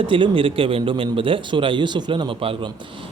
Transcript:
இருக்க வேண்டும் என்பதை சூரா யூசுஃபில் நம்ம பார்க்கிறோம்.